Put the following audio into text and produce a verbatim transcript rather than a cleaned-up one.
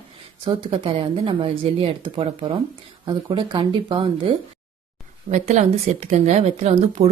சோத்துக்கத்தாழை வந்து நம்ம ஜெல்லியை எடுத்து போட போகிறோம். அது கூட கண்டிப்பாக வந்து வெத்தலை வந்து சேர்த்துக்கோங்க. வெத்தலை வந்து பொடு.